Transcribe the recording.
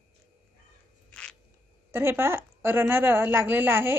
तर हे पहा, रनर लागलेला आहे.